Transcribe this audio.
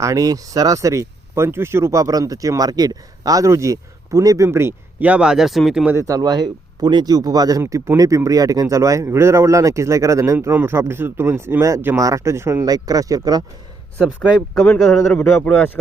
आणि सरासरी 2500 रुपयापर्यंतचे मार्केट आज रोजी पुणे पिंपरी या बाजार समितीमध्ये चालू आहे. पुण्याची उपबाजार समिती पुणे पिंपरी या ठिकाणी चालू आहे. व्हिडिओ जर आवडला, नक्कीच लाईक करा. धन्यवाद मित्रांनो. जे महाराष्ट्र लाईक करा, शेअर करा, सबस्क्राईब, कमेंट करा. नंतर भेटूया पुढे.